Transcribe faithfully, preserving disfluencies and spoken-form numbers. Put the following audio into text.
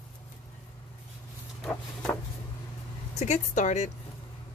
To get started,